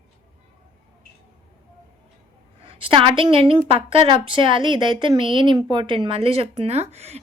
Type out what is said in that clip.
Starting ending పక్కా rub చేయాలి, ఇదైతే main important, మళ్ళీ చెప్తున్నా.